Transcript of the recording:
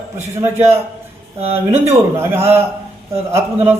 प्रशासनाच्या विनंतीवरून आम्ही हा आत्मदहनाचा.